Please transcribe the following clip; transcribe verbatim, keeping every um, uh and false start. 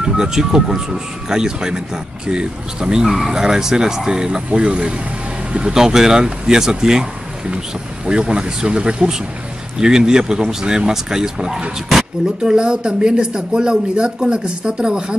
Tuxtla Chico con sus calles pavimentadas, que pues también agradecer este, el apoyo del diputado federal Díaz Athié, que nos apoyó con la gestión del recurso. Y hoy en día pues vamos a tener más calles para Tuxtla Chico. Por otro lado, también destacó la unidad con la que se está trabajando.